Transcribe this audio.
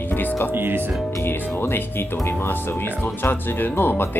イギリスか。イギリス。イギリスをね、率いておりましたウィンストン・チャーチルの、まあ、